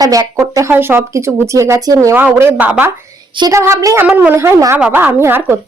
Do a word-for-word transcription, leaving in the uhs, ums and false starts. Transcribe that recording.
Bag করতে হয়, সব কিছু গুছিয়ে গাছিয়ে নেওয়া, ওরে বাবা, সেটা ভাবলেই আমার মনে হয় না বাবা আমি আর করতে।